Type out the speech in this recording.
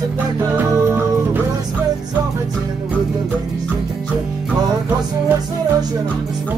Tobacco. Well, I spent all my tin with the ladies drinking gin. Far across the western ocean on this.